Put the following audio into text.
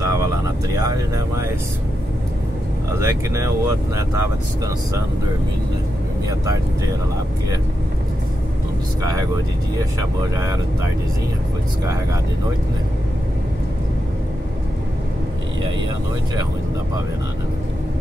Tava lá na triagem, né? Mas é que nem o outro, né? Tava descansando, dormindo, né? Dormia a tarde inteira lá, porque não descarregou de dia, chamou, já era de tardezinha, foi descarregado de noite, né? E aí à noite é ruim, não dá pra ver nada, né?